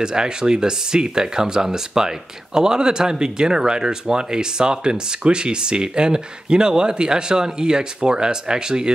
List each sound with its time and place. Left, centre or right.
0.0 s speech: centre